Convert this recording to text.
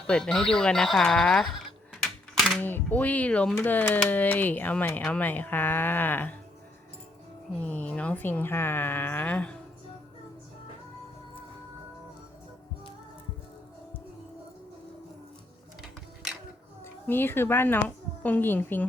เปิดให้ดูกันนะคะ นี่อุ้ยล้มเลย เอาใหม่เอาใหม่ค่ะ นี่น้องสิงหา นี่คือบ้านน้ององค์หญิงสิง